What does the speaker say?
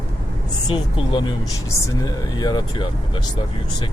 SUV kullanıyormuş hissini yaratıyor arkadaşlar. Yüksek.